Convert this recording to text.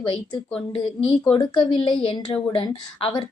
வைத்துக் கொண்டு நீ கொடுக்கவில்லை என்றவுடன் அவர்.